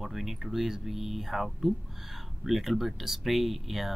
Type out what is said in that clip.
What we need to do is we have to little bit spray